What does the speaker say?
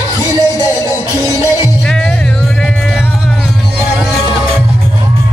ଖିଲେଇ ଦେଲୁ, ଖିଲେଇ।